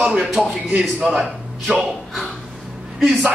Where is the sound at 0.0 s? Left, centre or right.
Right.